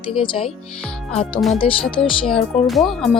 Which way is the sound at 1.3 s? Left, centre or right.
Centre.